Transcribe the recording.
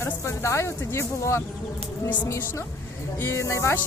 Розповідаю, тоді було не смішно. І найважче.